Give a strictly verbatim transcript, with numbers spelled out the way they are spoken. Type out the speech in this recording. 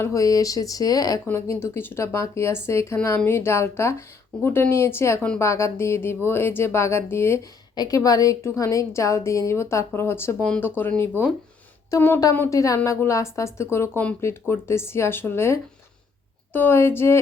হয়ে এসেছে, এখনও কিন্তু কিছুটা বাকি আছে। এখানে আমি ডালটা গুটে নিয়েছি, এখন বাগার দিয়ে দিব। এই যে বাগার দিয়ে একেবারে একটুখানি জাল দিয়ে নিব, তারপর হচ্ছে বন্ধ করে নিব। তো মোটামুটি রান্নাগুলো আস্তে আস্তে করে কমপ্লিট করতেছি আসলে। তো এই যে।